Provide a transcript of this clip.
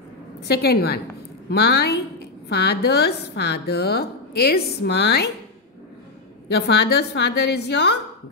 Second one. My father's father is my, your father's father is your